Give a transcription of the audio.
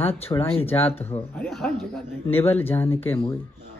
हाथ छुड़ाए जात हो, अरे हर जगह। निबल जान के मोय।